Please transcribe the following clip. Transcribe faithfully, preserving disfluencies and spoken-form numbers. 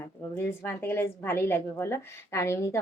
তো রিলস বানাতে গেলে ভালোই লাগবে বলো, কারণ এমনিতে।